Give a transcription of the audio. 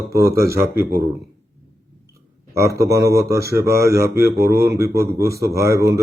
তৎপরতায় ঝাঁপিয়ে পড়ুন, আর্তমানবতার সেবায় ঝাঁপিয়ে পড়ুন, বিপদগ্রস্ত ভাই বোনদের।